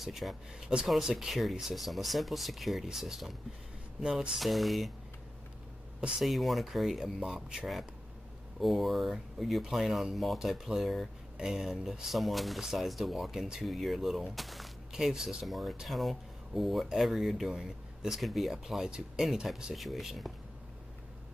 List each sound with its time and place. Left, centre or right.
0.0 s speech: centre
5.9 s speech: centre
6.2 s speech: centre